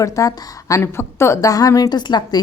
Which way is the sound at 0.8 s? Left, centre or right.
Left.